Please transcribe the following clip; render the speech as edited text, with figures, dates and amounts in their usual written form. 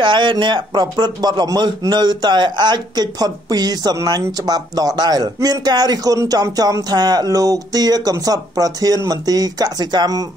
ឯអ្នកប្រព្រឹត្តបទល្មើសនៅតែអាចគេចផុតពីសំណាញ់ច្បាប់ដដែល។ មានការរិះគន់ចំៗថា លោកទាកំសត់ ប្រធានមន្ទីរកសិកម្ម